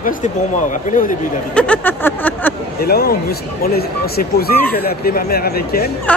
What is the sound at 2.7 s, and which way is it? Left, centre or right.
Speech, left.